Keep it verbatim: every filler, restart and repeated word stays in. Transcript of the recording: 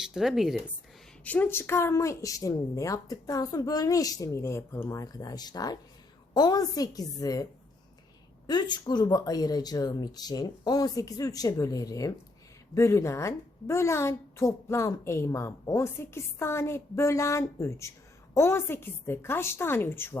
Karıştırabiliriz. Şimdi çıkarma işlemini de yaptıktan sonra bölme işlemiyle yapalım arkadaşlar. on sekizi üç gruba ayıracağım için on sekizi üçe bölerim. Bölünen, bölen, toplam elmam on sekiz tane, bölen üç. on sekizde kaç tane üç var?